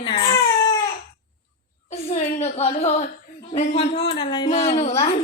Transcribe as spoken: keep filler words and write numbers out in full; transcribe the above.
นะ หนูขอโทษ หนูขอโทษอะไร มือหนูลั่น